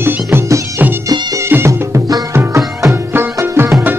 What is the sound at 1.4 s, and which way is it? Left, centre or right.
Music, right.